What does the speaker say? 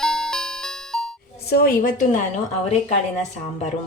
So ಇವತ್ತು ನಾನು ಅವರೆಕಾಳಿನ ಸಾಂಬಾರು.